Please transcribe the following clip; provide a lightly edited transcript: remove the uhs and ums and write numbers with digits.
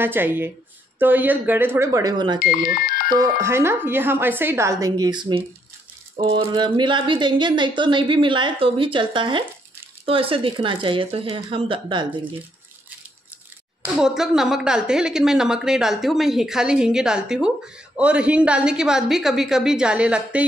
चाहिए। तो ये गड़े थोड़े बड़े होना चाहिए, तो है ना, ये हम ऐसे ही डाल देंगे इसमें और मिला भी देंगे, नहीं तो नहीं भी मिलाए तो भी चलता है। तो ऐसे दिखना चाहिए, तो है हम डाल देंगे। तो बहुत लोग नमक डालते हैं, लेकिन मैं नमक नहीं डालती हूँ, मैं खाली हींग ही डालती हूँ। और हींग डालने के बाद भी कभी कभी जाले लगते।